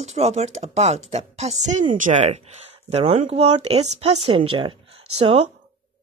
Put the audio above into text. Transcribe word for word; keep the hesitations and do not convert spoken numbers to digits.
Robert about the passenger. The wrong word is passenger. So.